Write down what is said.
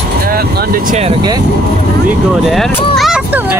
On the chair, okay? We go there.